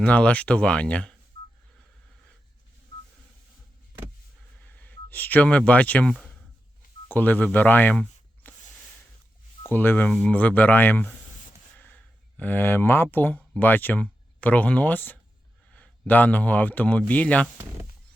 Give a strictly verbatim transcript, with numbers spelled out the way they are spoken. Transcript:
Налаштування. Що ми бачимо, коли вибираємо, коли ми вибираємо е, мапу, бачимо прогноз даного автомобіля.